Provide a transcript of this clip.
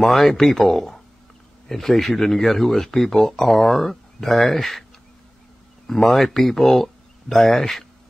My people. In case you didn't get who his people are, dash, my people, dash.